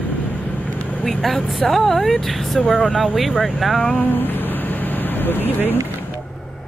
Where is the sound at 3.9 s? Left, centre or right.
Left.